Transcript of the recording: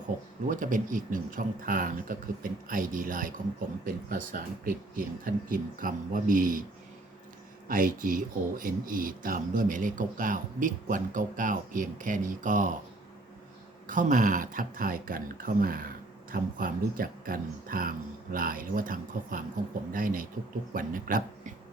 6 หรือว่าจะเป็นอีกหนึ่งช่องทางนะก็คือเป็น ID Line ของผมเป็นภาษาอังกฤษเพียงท่านพิมพ์คำว่า BIGONE ตามด้วยหมายเลข 99 Big 199 เพียงแค่นี้ก็ เข้ามาทักทายกันเข้ามาทำความรู้จักกันทางไลน์หรือว่าทางข้อความของผมได้ในทุกๆวันนะครับ